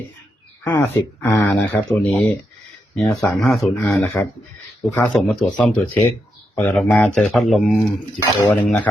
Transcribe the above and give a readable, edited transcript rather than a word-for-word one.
50R นะครับ ตัวนี้ เนี่ย 350R นะครับ ลูกค้าส่งมาตรวจซ่อมตรวจเช็คเปิดออกมาเจอพัดลมอีกตัวหนึ่งนะครับ